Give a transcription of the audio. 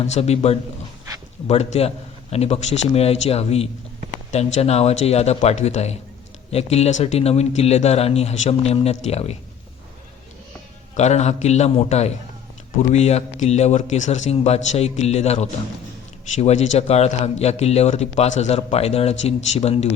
मनसबी बढत्या आणि बक्षिसे मिळायची हवी त्यांच्या नावाच्या याद्या पाठवित आहे. या किल्ल्यासाठी नवीन किल्लेदार आणि हशम नेमण्यात यावे, कारण हा किल्ला मोठा आहे. पूर्वी या किल्ल्यावर केसरसिंग बादशाही किल्लेदार होता. शिवाजीच्या काळात या किल्ल्यावरती 5000 पायदळाची शिबंदी होती.